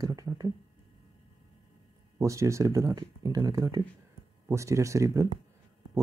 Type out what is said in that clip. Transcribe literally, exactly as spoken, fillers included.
Carotid artery, posterior cerebral artery, internal carotid, posterior cerebral.